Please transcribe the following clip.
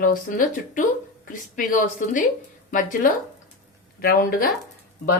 వస్తుందో చుట్టూ క్రిస్పీగా వస్తుంది, మధ్యలో రౌండ్గా.